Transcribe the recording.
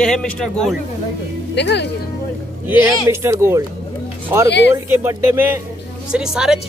ये है mister gold, ये है मिस्टर गोल्ड। और गोल्ड के बर्थडे में श्री सारे।